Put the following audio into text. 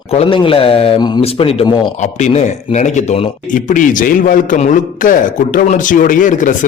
குழந்தைங்களை மிஸ் பண்ணிட்டோமோ அப்படின்னு நினைக்க தோணும். இப்படி ஜெயில் வாழ்க்கை முழுக்க குற்ற உணர்ச்சியோடயே இருக்கிற.